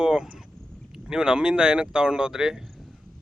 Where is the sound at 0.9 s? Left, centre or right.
Centre.